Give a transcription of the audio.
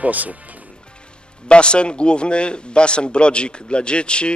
Sposób. Basen główny, basen brodzik dla dzieci.